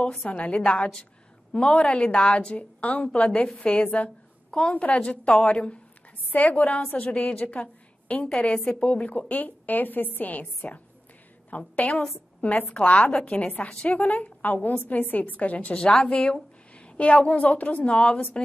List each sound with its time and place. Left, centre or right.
0.2 s a woman's voice: left
1.5 s a woman's voice: centre
7.6 s a sound: left
8.6 s a woman's voice: left